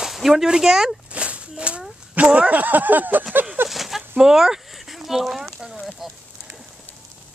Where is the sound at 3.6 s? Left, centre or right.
Centre.